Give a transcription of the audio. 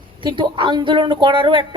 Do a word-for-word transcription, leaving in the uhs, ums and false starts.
কিন্তু আন্দোলন করারও একটা।